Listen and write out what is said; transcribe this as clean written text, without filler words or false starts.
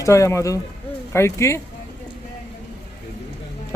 ഇഷ്ടമായ മാധു? കഴിക്ക്.